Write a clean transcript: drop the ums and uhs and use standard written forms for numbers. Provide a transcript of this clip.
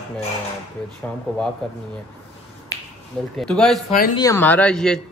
में फिर शाम को वॉक करनी है, मिलते हैं। तो गाइस फाइनली हमारा ये।